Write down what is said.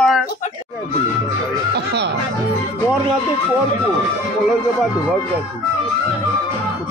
পৰ নাতি পৰ পুত, কলৈ যাবা দুভাগ ৰাতি।